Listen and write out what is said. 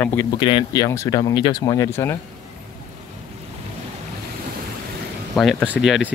Bukit-bukit yang sudah menghijau semuanya di sana. Banyak tersedia di sini.